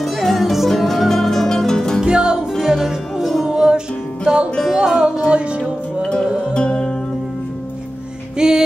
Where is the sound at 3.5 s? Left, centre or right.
Centre.